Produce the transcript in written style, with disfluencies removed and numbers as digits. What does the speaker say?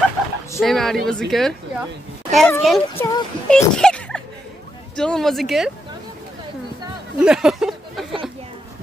Hey Maddie, was it good? Yeah. It was good. Dylan, was it good? No.